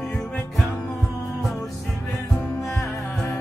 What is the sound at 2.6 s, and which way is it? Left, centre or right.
Music, left.